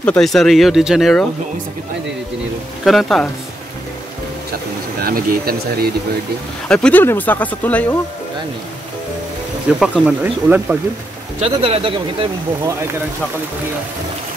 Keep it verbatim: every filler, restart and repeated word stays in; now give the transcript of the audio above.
Ba tayo sa Rio de Janeiro? Oo, sakit ay Rio de Janeiro. Kanang taas. Sa mo sa magitan sa Rio de Verde. Ay, pwede ba na musaka sa tulay oh? Gani. Yung pa kaman, ay, ulan pa gyud. Tsada dala daw makita yung buho ay kanang chocolate hill.